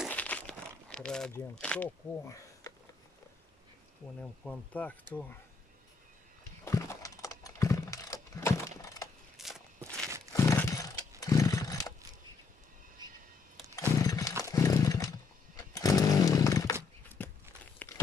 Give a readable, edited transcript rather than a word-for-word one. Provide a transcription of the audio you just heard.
Tragem tocul, punem contactul.